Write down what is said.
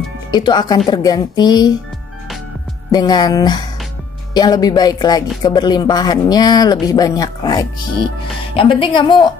Itu akan terganti dengan yang lebih baik lagi, keberlimpahannya lebih banyak lagi. Yang penting kamu